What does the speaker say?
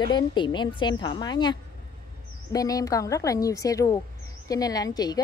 Cứ đến tiệm em xem thoải mái nha. Bên em còn rất là nhiều xe rùa, cho nên là anh chị cứ.